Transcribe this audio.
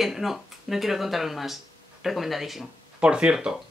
No, no quiero contaros más. Recomendadísimo. Por cierto,